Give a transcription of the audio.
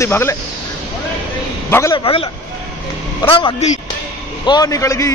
भगले भगले भगले, अरे भाग गई, ओ निकल गई।